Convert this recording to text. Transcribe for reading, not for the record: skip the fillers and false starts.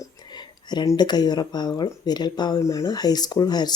രണ്ട് കയ്യുറപ്പാവകളും വിരൽപ്പാവയുമാണ് high school, higher.